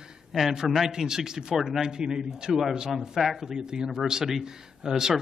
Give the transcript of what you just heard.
And from 1964 to 1982, I was on the faculty at the university, serving.